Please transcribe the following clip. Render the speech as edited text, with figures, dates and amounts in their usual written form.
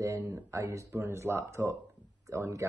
Then I used Bronough's laptop on